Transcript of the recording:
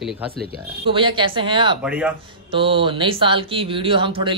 लिए खास लेके आया। तो भैया कैसे हैं आप? बढ़िया। तो नई साल की वीडियो हम थोड़े।